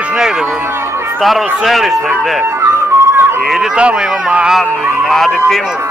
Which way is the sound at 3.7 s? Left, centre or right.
Centre.